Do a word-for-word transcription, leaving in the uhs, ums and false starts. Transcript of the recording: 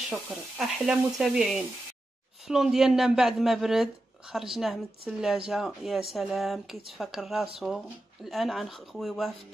الشكر، أحلى متابعين. ال flan ديالنا من بعد ما برد خرجناه من الثلاجة، يا سلام كيتفاكر راسو. الآن غنخويوه.